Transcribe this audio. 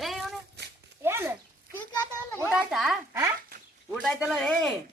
ಏನ? ಊಟ ಆಯ್ತಾ? ಊಟ ಆಯ್ತಲ್ಲ ಏ?